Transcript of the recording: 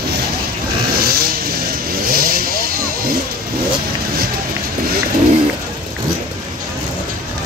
(no speech)